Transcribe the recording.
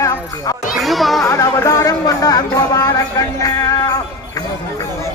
திருமால் அவதாரம் கொண்ட கோபால கண்ண.